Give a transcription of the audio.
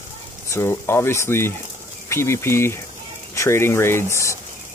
So obviously, PvP, trading raids.